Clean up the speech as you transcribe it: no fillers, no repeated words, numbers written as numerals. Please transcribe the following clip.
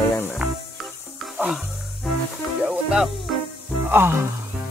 Ayan na. Yawa tao.